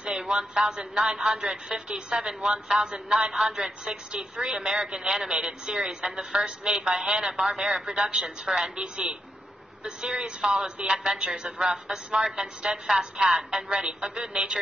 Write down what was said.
A 1957-1963 American animated series and the first made by Hanna-Barbera Productions for NBC. The series follows the adventures of Ruff, a smart and steadfast cat, and Reddy, a good-natured